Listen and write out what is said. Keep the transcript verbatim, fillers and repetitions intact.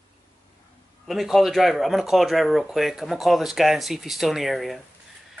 Let me call the driver. I'm gonna call the driver real quick. I'm gonna call this guy and see if he's still in the area.